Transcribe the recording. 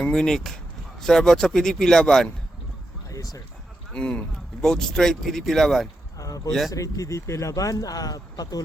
Munich. Sir, about sa PDP Laban. Yes, sir. Vote straight PDP Laban. Vote straight PDP Laban, patuloy.